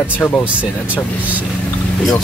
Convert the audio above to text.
That turbo shit. That turbo shit. Yo,